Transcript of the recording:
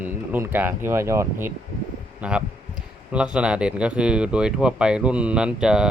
รุ่นกลางที่ว่ายอดฮิต นะครับ ลักษณะเด่นก็คือโดยทั่วไปรุ่นนั้นจะ